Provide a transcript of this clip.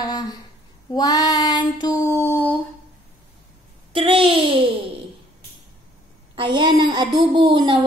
1, 2, 3. Ayan ang adobo na.